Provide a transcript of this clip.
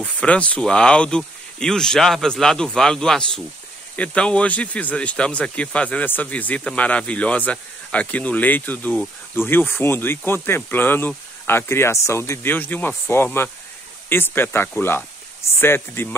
O Françoaldo e o Jarbas lá do Vale do Açu. Então hoje estamos aqui fazendo essa visita maravilhosa aqui no leito do Rio Fundo e contemplando a criação de Deus de uma forma espetacular. 7 de